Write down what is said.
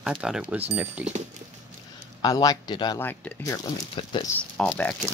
I thought it was nifty. I liked it. I liked it. Here, let me put this all back in.